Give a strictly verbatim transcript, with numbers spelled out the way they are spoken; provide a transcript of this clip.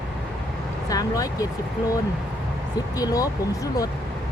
สามร้อยเจ็ดสิบโครนสิบกิโลผงชูรส